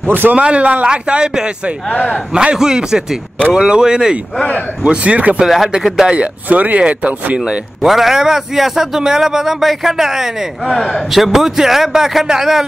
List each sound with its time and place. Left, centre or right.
0.1 s speech: right
0.4 s speech: right
1.9 s speech: left
2.3 s a man's voice: centre
4.8 s speech: right
5.8 s a man's voice: centre
6.5 s speech: right
7.8 s a man's voice: centre
10.7 s a man's voice: centre
11.1 s a man's voice: centre